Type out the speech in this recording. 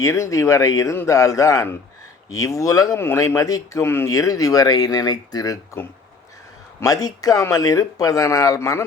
இறுதி வரை இருந்தால்தான் இவ்வுலகம் உனை மதிக்கும், இறுதி வரை நினைத்திருக்கும். மதிக்காமல் இருப்பதனால் மனம்.